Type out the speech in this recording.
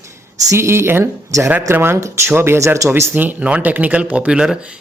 સીઈએન જાહેરાત ક્રમાંક 6/2024ની non technical popular.